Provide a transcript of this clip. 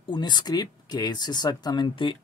Un script que es exactamente